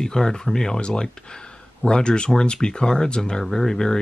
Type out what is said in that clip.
Card for me. I always liked Rogers Hornsby cards, and they're very, very